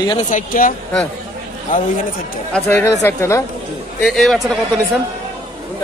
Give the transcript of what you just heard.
এখানে চারটা। হ্যাঁ, আর ওইখানে চারটা। আচ্ছা, এখানে চারটা না? এই বাচ্চাটা কত নিছেন?